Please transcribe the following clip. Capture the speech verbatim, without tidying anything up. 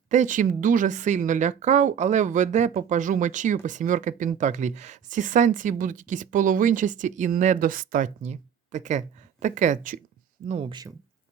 Те, чим дуже сильно лякав, але введе по пажу мечів і по сімерка пентаклей. Ці санкції будуть якісь половинчасті і недостатні. Таке, таке, чу- ну, в общем.